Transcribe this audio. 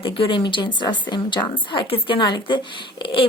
Göremeyeceğiniz, rastlayamayacağınız. Herkes genellikle ev